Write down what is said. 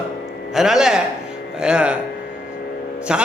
அதனால.